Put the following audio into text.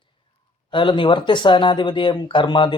അതുപോലെ നിവർത്തി സ്ഥാനാധിപതിയും.